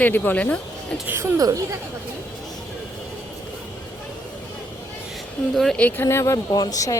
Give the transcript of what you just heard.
Lady বলে না, এটা সুন্দর সুন্দর। এখানে আবার বনসাই।